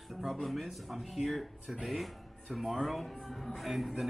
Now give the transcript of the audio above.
The problem is I'm here today, tomorrow, and the